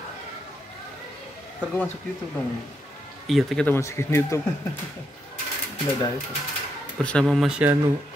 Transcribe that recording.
Ntar gue masuk YouTube dong. Iya, kita masukin YouTube. Udah ada itu. Bersama Mas Yanu.